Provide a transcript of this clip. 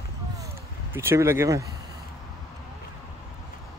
पीछे भी लगे हुए हैं।